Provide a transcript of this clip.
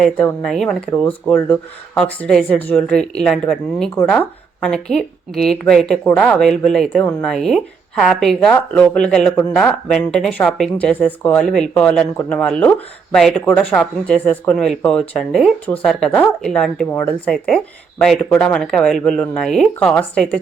అయితే ఉన్నాయి. మనకి rose gold, oxidised jewellery ఇలాంటివన్నీ కూడా మనకి గేట్ బయట కూడా అవైలబుల్ అయితే ఉన్నాయి. హ్యాపీగా లోపలికి వెళ్లకుండా వెంటనే షాపింగ్ చేసేసుకోవాలి వెళ్ళిపోవాలనుకున్న వాళ్ళు బయట కూడా షాపింగ్ చేసేసుకొని వెళ్ళిపోవచ్చండి. చూసారు కదా, ఇలాంటి మోడల్స్ అయితే బయట కూడా మనకి అవైలబుల్ ఉన్నాయి. కాస్ట్ అయితే.